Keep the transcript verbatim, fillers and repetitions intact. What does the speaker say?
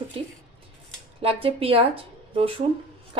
লাগছে পেঁয়াজ, রসুন।